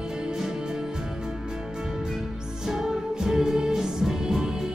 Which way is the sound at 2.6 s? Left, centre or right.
Centre.